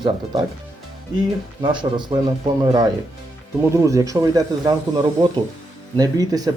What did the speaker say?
Взяти, так? І наша рослина помирає. Тому, друзі, якщо ви йдете зранку на роботу, не бійтеся.